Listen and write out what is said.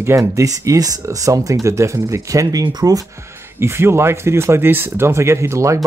Again, this is something that definitely can be improved. If you like videos like this, don't forget hit the like button.